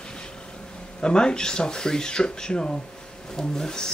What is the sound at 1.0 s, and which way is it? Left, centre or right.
Speech, left.